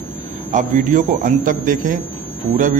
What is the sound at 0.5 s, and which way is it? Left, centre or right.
A man's voice, right.